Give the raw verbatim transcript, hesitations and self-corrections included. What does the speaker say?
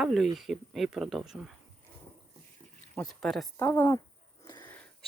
Ставлю їх і, і продовжимо. Ось переставила.